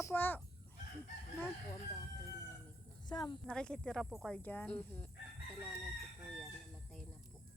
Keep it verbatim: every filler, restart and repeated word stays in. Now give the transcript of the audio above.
Po, ah, Ano po ang bahay namin. Saan? Nakikitira po kayo dyan? Mhm. Sa nanay ko po yan, namatay na po.